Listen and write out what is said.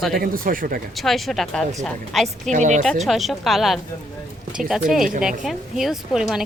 এটা কিন্তু 600 টাকা। 600 টাকা। আচ্ছা, আইসক্রিমের এটা 600 কালার, ঠিক আছে। এই দেখেন হিউজ পরিমাণে।